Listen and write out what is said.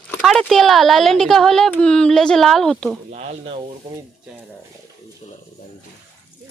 আরে তেলা লাইলেন্টিকা হলে লেজে লাল হতো। লাল না, ওরকমই চেহারা। এই তো লাল।